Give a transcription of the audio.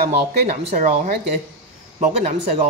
Một cái nậm Sài Gòn hả anh chị, một cái nậm Sài Gòn.